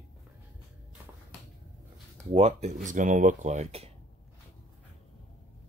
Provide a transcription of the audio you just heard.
What it was going to look like.